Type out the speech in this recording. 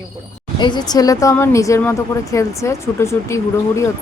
এই যে ছেলে তো আমার নিজের মতো করে খেলছে, ছুটোছুটি হুড়োহুড়ি।